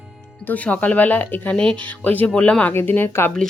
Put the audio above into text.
তো সকালবেলা এখানে ওই যে বললাম আগের দিনের কাবলি।